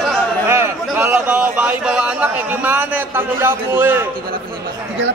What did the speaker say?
Kalau bawa bayi, bawa anak ya gimana tanggung jawab gue?